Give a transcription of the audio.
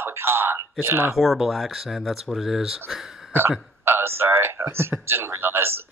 Pecan. It's my horrible accent. That's what it is. Oh, sorry. I didn't realize.